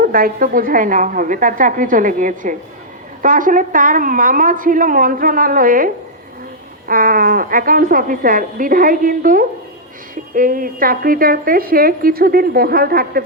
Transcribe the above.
দায়িত্ব বোঝাই নেওয়া হবে, তার চাকরি চলে গিয়েছে। তো আসলে তার মামা ছিল মন্ত্রণালয়ে অ্যাকাউন্টস অফিসার, বিধায় কিন্তু এই চাকরিটাতে সে কিছুদিন বহাল থাকতে।